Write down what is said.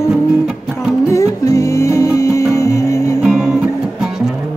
Kamili.